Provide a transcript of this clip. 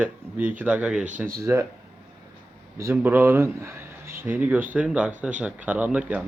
Bir iki dakika geçsin, size bizim buraların şeyini göstereyim de arkadaşlar, karanlık yani.